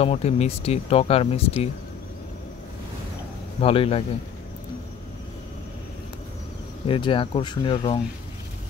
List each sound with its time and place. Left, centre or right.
0.0 s speech: left
3.6 s speech: left
6.9 s speech: left